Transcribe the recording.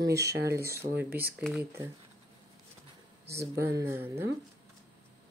Смешали слой бисквита с бананом.